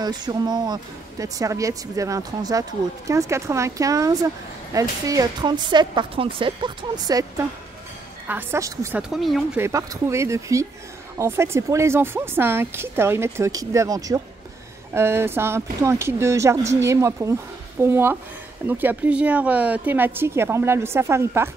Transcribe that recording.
Sûrement peut-être serviette si vous avez un transat ou autre. 15,95. Elle fait 37 par 37 par 37. Ah ça, je trouve ça trop mignon. Je n'avais pas retrouvé depuis. En fait, c'est pour les enfants, c'est un kit. Alors, ils mettent kit d'aventure. C'est plutôt un kit de jardinier, moi, pour moi. Donc, il y a plusieurs thématiques. Il y a par exemple là le Safari Park.